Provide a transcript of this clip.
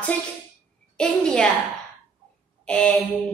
Take India and.